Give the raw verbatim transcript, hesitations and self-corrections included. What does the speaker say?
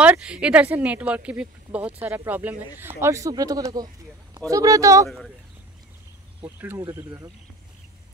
और इधर से नेटवर्क की भी बहुत सारा प्रॉब्लम है। और सुब्रतो को देखो, सुब्रतो। পোর্ট্রেট মোডে দিলে দেখো।